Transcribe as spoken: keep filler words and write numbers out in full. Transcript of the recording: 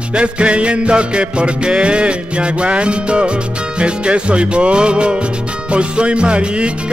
Ustedes creyendo que porque me aguanto es que soy bobo o soy marica.